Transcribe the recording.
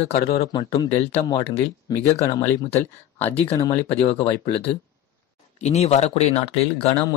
கடலோர மற்றும் டெல்டா மாவட்டங்களில் மிக கனமழை முதல் அதி கனமழை பதிவாக வாய்ப்புள்ளது. இனி வரக்கூடிய நாட்களில் கன.